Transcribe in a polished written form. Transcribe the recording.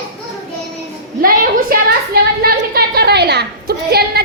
लय हुशार असल्यावर लागली काय करायला? तुटतेल ना.